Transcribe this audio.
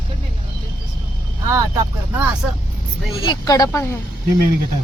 हा, टाप करत ना असं. इकडं पण आहे. हे मेन गेट आहे.